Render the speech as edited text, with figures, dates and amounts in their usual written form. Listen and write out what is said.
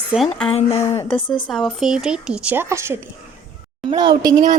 And this is our favourite teacher Aswathy. നമ്മൾ ഔട്ടിങ്ങിന്.